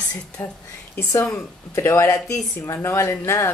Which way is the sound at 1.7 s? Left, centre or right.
Left.